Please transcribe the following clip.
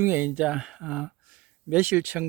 중에 이제 매실청.